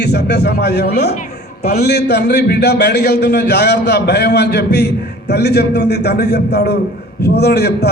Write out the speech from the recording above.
ఈ సభ్య సమాజంలో తల్లి తండ్రి బిడ్డ బయటకు వెళ్తున్న జాగ్రత్త భయం అని చెప్పి తల్లి చెప్తుంది, తండ్రి చెప్తాడు, సోదరుడు చెప్తాడు.